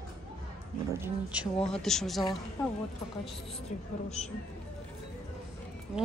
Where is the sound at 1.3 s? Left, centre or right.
Centre.